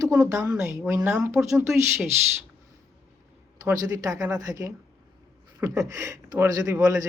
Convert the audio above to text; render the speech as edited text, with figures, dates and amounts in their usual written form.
কোনো দাম নাই, ওই নাম পর্যন্তই শেষ। তোমার যদি টাকা না থাকে, তোমার যদি বলে যে।